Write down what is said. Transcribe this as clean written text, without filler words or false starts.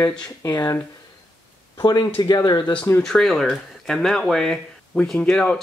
Hitch and putting together this new trailer, and that way we can get out.